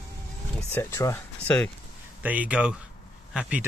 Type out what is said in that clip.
etc. So there you go. Happy